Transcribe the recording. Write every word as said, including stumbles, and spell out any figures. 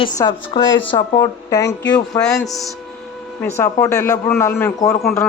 Subscribe, support. Thank you friends. Me support ఎల్లప్పుడూ ఉండాలని మేము కోరుకుంటున్నాం.